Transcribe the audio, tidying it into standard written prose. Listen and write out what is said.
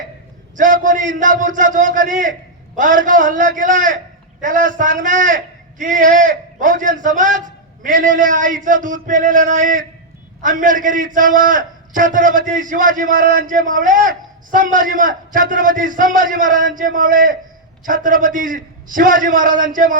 जर कोणी इंदापूरचा जो कोणी भडकाऊ हल्ला केलाय, त्याला सांगणार की हे बहुजन समाज मेलेल्या आईचं दूध पेलेलं नाहीत. आंबेडकरी चळवळ, छत्रपती शिवाजी महाराजांचे मावळे, छत्रपती संभाजी महाराजांचे मावळे, छत्रपती शिवाजी महाराजांचे.